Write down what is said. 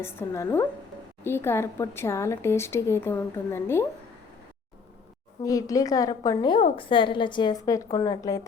వేస్తున్నాను. ఈ కారపొడి చాలా టేస్టీగా అయితే ఉంటుందండి. ఈ ఇడ్లీ కారపొడిని ఒకసారి ఇలా చేసి పెట్టుకున్నట్లయితే.